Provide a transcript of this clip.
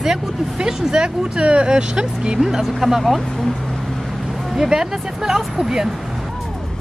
Sehr guten Fisch und sehr gute Shrimps geben, also Camarons. Und wir werden das jetzt mal ausprobieren.